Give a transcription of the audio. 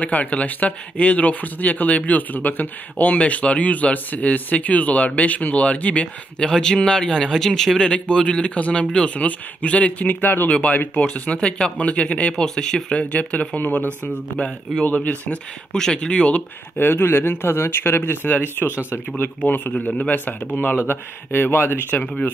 Arkadaşlar, airdrop fırsatı yakalayabiliyorsunuz. Bakın 15 dolar, 100 dolar, 800 dolar, 5000 dolar gibi hacimler, yani hacim çevirerek bu ödülleri kazanabiliyorsunuz. Güzel etkinlikler de oluyor Bybit borsasında. Tek yapmanız gereken e-posta, şifre, cep telefon numaranızı üye olabilirsiniz. Bu şekilde üye olup ödüllerin tadını çıkarabilirsiniz. Eğer istiyorsanız tabii ki buradaki bonus ödüllerini vesaire, bunlarla da vadeli işlem yapabiliyorsunuz.